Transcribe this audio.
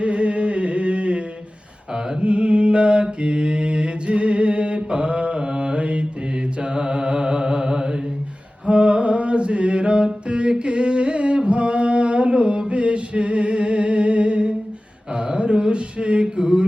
আল্লাহকে যে পাইতে চায়, হযরতকে ভালোবেসে আরশ।